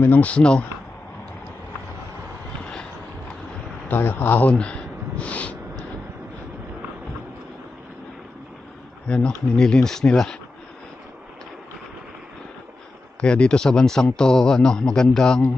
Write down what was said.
Ng snow. Tayo, ahon. Ayan, no, nililinis nila. Kaya dito sa bansang to, ano, magandang